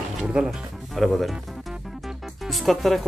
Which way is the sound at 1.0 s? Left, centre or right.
Centre.